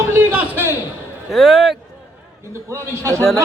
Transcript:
লীগ আছে, ঠিক। কিন্তু কোরআনী শাসন।